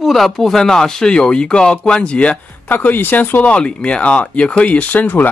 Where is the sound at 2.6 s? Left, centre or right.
Left.